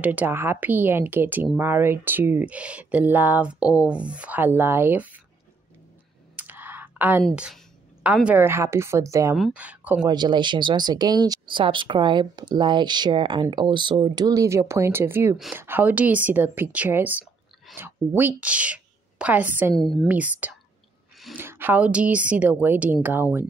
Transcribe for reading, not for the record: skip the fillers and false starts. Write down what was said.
Daughter happy and getting married to the love of her life. And I'm very happy for them. Congratulations once again. Subscribe, like, share, and also do leave your point of view. How do you see the pictures? Which person missed? How do you see the wedding gown?